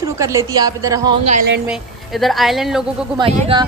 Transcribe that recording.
शुरू कर लेती है आप इधर होंग आइलैंड में, इधर आइलैंड लोगों को घुमाइएगा।